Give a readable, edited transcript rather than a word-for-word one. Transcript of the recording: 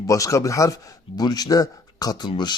Başka bir harf bunun içine katılmış.